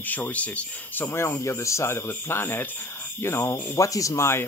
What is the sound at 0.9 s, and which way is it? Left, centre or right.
Speech, left.